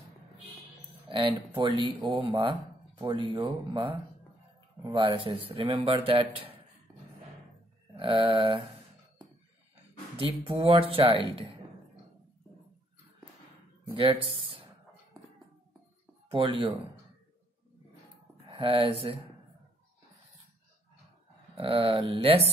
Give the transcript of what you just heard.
And polyoma viruses. Remember that the poor child gets polio has less